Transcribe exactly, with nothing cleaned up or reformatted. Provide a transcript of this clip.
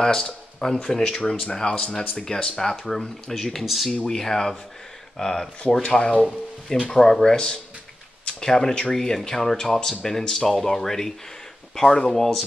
Last unfinished rooms in the house, and that's the guest bathroom. As you can see, we have uh, floor tile in progress. Cabinetry and countertops have been installed already. Part of the walls